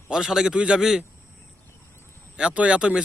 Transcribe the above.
ওর সাথে কি তুই যাবি? এত এত।